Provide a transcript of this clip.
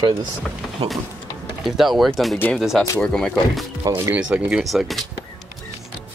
Try this. Hold on. If that worked on the game, this has to work on my car. Hold on, give me a second, give me a second.